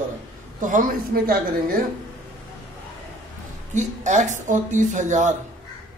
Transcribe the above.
तो हम इसमें क्या करेंगे कि x और 30,000।